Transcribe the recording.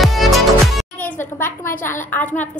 Guys, welcome back to my channel. आज मैं आपके